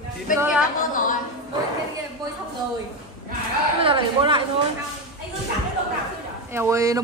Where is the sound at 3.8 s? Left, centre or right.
Centre.